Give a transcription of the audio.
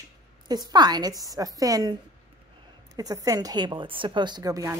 is fine. It's a thin table. It's supposed to go beyond.